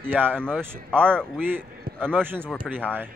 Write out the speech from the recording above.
Yeah, emotions were pretty high.